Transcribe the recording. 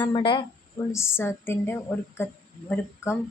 നമ്മുടെ ഉത്സവത്തിന്റെ ഒരുക്കം.